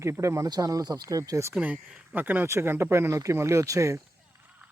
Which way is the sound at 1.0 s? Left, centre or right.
Right.